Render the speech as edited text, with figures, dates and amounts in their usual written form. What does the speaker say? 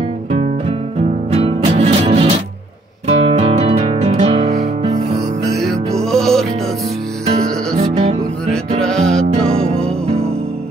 No me importa si es un retrato.